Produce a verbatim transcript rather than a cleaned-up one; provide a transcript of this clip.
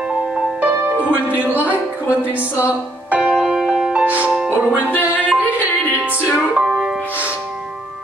Would they like what they saw? Or would they hate it too?